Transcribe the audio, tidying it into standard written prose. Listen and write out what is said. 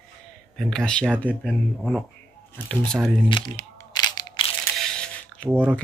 Ben khasiate ben ono adem sari niki. Luwara.